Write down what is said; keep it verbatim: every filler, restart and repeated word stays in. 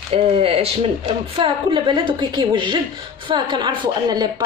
اش من فكل بلد وكي كيوجد. فكنعرفوا ان les.